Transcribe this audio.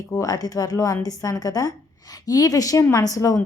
అతి త్వరలో అందిస్తాను కదా. ఈ విషయం మనసులో.